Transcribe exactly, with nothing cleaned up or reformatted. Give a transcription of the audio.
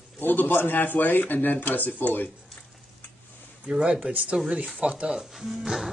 Hold the button halfway and then press it fully. You're right, but it's still really fucked up.